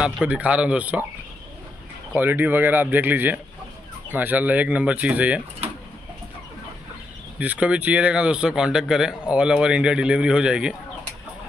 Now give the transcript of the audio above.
आपको दिखा रहा हूँ दोस्तों, क्वालिटी वगैरह आप देख लीजिए, माशाल्लाह एक नंबर चीज़ है ये। जिसको भी चाहिए रहेगा दोस्तों कांटेक्ट करें, all over India delivery हो जाएगी।